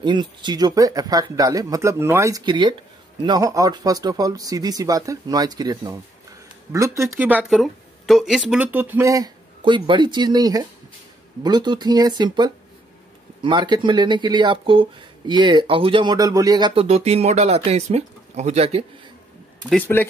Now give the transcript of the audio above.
इन चीज़ों पे इफेक्ट डाले, मतलब नॉइज क्रिएट ना हो। और first of all सीधी सी बात है, नॉइज क्रिएट ना हो। ब्लूटूथ की बात करूं तो इस ब्लूटूथ में कोई बड़ी चीज नहीं है, ब्लूटूथ ही है सिंपल। मार्केट में लेने के लिए आपको ये आहूजा मॉडल बोलिएगा तो 2-3 मॉडल आते हैं इसमें आहूजा के। डिस्प्ले।